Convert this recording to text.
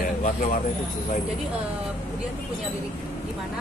Warna-warna itu sesuai. Jadi dia tuh punya lirik gimana.